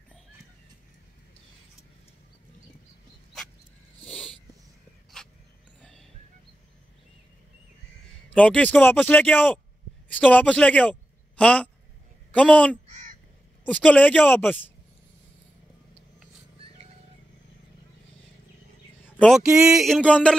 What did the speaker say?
Rocky इसको वापस लेके आओ, इसको वापस लेके आओ। हाँ कम ऑन, उसको लेके आओ वापस। रॉकी इनको अंदर।